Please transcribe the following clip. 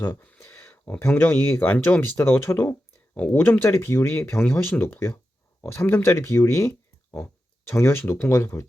그래서 병정 이 만점은 비슷하다고 쳐도 5점짜리 비율이 병이 훨씬 높고요. 3점짜리 비율이 정이 훨씬 높은 것을 볼